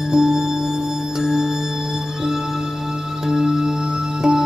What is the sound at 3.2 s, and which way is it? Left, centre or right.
Music, centre.